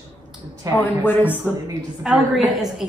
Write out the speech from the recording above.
The tag has completely disappeared. Alegria is a